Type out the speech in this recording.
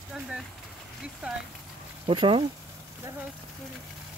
On this side. What's wrong? The house.